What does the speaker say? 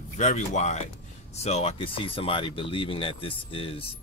Very wide. So I could see somebody believing that this is